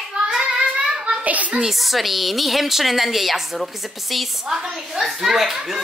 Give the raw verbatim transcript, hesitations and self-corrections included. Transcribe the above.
Echt niet, sorry. Niet hemdje en dan die jas erop. Je zit precies. Doe wat ik wil.